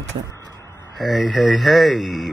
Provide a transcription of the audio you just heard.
Hey, hey, hey.